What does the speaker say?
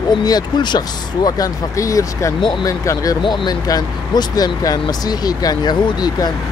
وأمنيات كل شخص، سواء كان فقير، كان مؤمن، كان غير مؤمن، كان مسلم، كان مسيحي، كان يهودي، كان.